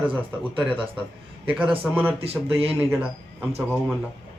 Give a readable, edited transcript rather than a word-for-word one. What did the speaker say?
असतात, उत्तर येत असतात. एखादा समानार्थी शब्द येईन गेला, आमचा भाऊ म्हणला.